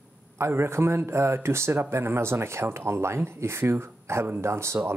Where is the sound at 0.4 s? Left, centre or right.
Right.